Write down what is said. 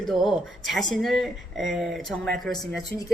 도 자신을 정말 그렇습니다. 주님께.